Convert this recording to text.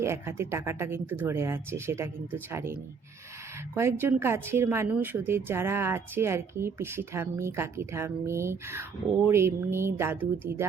এক হাতে টাকাটা কিন্তু ধরে আছে, সেটা কিন্তু ছাড়েনি। কয়েকজন কাছের মানুষ ওদের যারা আছে আর কি, পিসি ঠাম্মি, কাকি ঠাম্মি, ওর এমনি দাদু দিদা।